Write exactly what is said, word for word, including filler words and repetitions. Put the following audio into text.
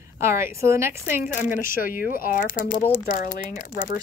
All right, so the next things I'm gonna show you are from Little Darling Rubber.